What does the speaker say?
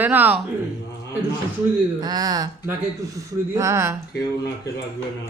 নাও। একটু সুড়সুড়ি দিয়ে দেবে। হ্যাঁ। নাকে একটু সুড়সুড়ি দিয়ে। হ্যাঁ। কেউ নাকে লাগবে না।